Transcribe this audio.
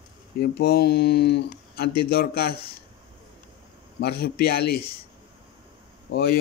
Yung pong Antidorcas marsupialis o yung